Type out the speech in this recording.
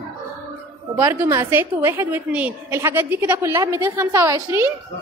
وبرده مقاساته 1 و2. الحاجات دي كده كلها ب 225.